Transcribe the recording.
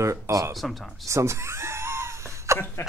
Up. Sometimes. Sometimes.